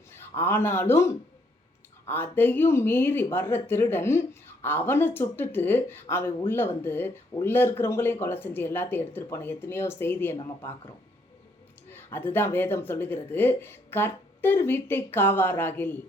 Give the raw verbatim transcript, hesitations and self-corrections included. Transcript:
ஆனாலும் அதையும் மீறி வர்ற திருடன் அவனை சுட்டுட்டு அவன் உள்ளே வந்து உள்ளே இருக்கிறவங்களையும் கொலை செஞ்சு எல்லாத்தையும் எடுத்துகிட்டு போன எத்தனையோ செய்தியை நம்ம பார்க்குறோம். அதுதான் வேதம் சொல்லுகிறது, கர்த்தர் வீட்டை காவாராகில்.